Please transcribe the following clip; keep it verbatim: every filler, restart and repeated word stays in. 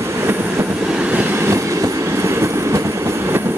(no speech)